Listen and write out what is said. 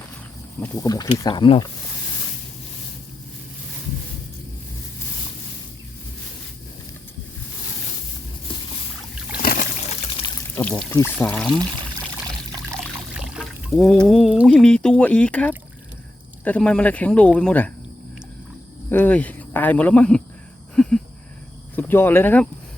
มาดูกระบอกที่สามเรา กระบอกที่สาม โอ้ยมีตัวอีกครับ แต่ทำไมมันละแข็งโดไปหมดอ่ะ เอ้ย ตายหมดแล้วมั้ง สุดยอดเลยนะครับ